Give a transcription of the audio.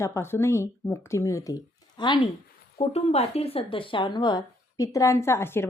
पासूनही मुक्ती मिळते आणि कुटुंबातील सदस्यांवर पितरांचा आशीर्वाद.